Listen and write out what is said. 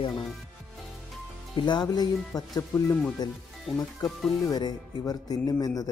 പ്ലാവിലയും പച്ചപ്പുല്ലും മുതൽ ഉണക്കപ്പുല്ല് വരെ ഇവർ തിന്നുമെന്നത്.